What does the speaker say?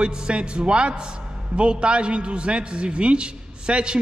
800 watts, voltagem 220, 7